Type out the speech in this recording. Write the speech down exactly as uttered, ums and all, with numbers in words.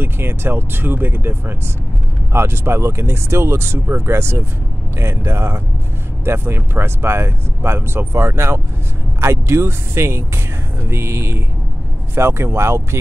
Can't tell too big a difference uh, just by looking. They still look super aggressive, and uh, definitely impressed by by them so far. Now, I do think the Falken Wildpeak